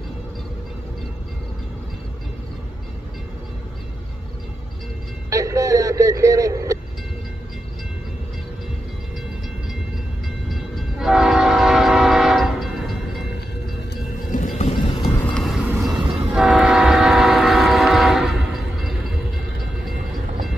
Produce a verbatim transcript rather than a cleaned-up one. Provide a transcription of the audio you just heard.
Nice night out there, Kenny.